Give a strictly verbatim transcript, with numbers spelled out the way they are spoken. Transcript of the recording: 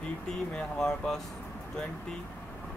D T में हमारे पास twenty.